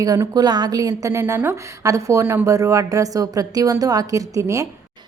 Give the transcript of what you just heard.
ಅನುಕೂಲ ಆಗಲಿ ಅಂತಲೇ ನಾನು ಅದು phone number, address ಪ್ರತಿಯೊಂದು ಹಾಕಿರ್ತೀನಿ.